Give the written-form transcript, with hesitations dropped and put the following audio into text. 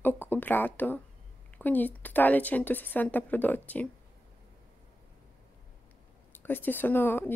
Ho comprato, quindi in totale 160 prodotti. Questi sono di